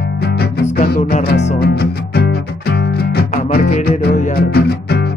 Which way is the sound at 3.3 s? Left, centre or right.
Left.